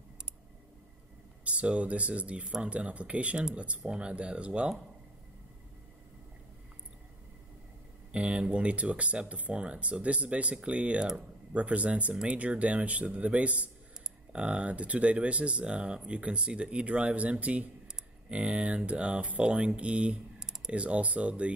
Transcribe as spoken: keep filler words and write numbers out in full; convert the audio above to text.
So this is the front-end application. Let's format that as well. And we'll need to accept the format. So this is basically uh, represents a major damage to the database, uh, the two databases. Uh, you can see the E drive is empty, and uh, following E is also the